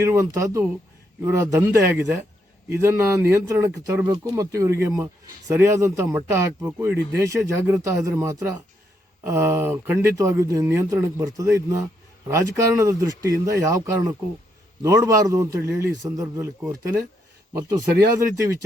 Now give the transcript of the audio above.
ಇರುವಂತಹದ್ದು ಇವರ ದಂಧೆ ಆಗಿದೆ. ಇದನ್ನು ನಿಯಂತ್ರಣಕ್ಕೆ ತರಬೇಕು ಮತ್ತು ಇವರಿಗೆ ಸರಿಯಾದಂಥ ಮಟ್ಟ ಹಾಕಬೇಕು. ಇಡೀ ದೇಶ ಜಾಗೃತ ಆದರೆ ಮಾತ್ರ ಖಂಡಿತವಾಗಿ ಇದು ನಿಯಂತ್ರಣಕ್ಕೆ ಬರ್ತದೆ. ಇದನ್ನ ರಾಜಕಾರಣದ ದೃಷ್ಟಿಯಿಂದ ಯಾವ ಕಾರಣಕ್ಕೂ ನೋಡಬಾರ್ದು ಅಂತೇಳಿ ಹೇಳಿ ಈ ಸಂದರ್ಭದಲ್ಲಿ ಕೋರ್ತೇನೆ. ಮತ್ತು ಸರಿಯಾದ ರೀತಿ ವಿಚಾರ.